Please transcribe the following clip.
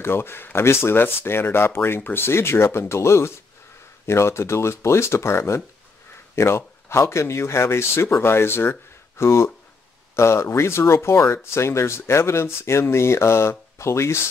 Ago. Obviously, that's standard operating procedure up in Duluth, you know, at the Duluth Police Department. You know, how can you have a supervisor who reads a report saying there's evidence in the police